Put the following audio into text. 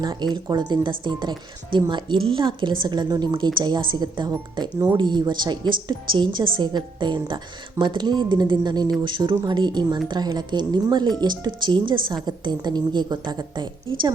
ಹೇಳ್ಕೊಳ್ಳೋದ್ರಿಂದ ಸ್ನೇಹಿತರೆ, ನಿಮ್ಮ ಎಲ್ಲ ಕೆಲಸಗಳಲ್ಲೂ ನಿಮಗೆ ಜಯ ಸಿಗುತ್ತಾ ಹೋಗುತ್ತೆ. ನೋಡಿ, ಈ ವರ್ಷ ಎಷ್ಟು ಚೇಂಜಸ್ ಸಿಗುತ್ತೆ ಅಂತ. ಮೊದಲನೇ ದಿನದಿಂದನೇ ನೀವು ಶುರು ಮಾಡಿ ಈ ಮಂತ್ರ ಹೇಳೋಕ್ಕೆ ನಿಮ್ಮಲ್ಲಿ ಎಷ್ಟು ಚೇಂಜಸ್ ಆಗುತ್ತೆ ಅಂತ ನಿಮಗೆ ಗೊತ್ತಾಗುತ್ತೆ. ಬೀಜ.